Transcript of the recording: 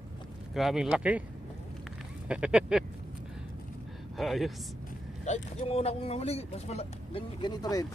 Grabing laki. Ayos. Ay, yung una kong nahuli, mas ganito rin.